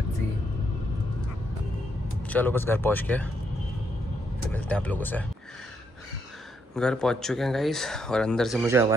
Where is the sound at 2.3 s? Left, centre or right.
Centre.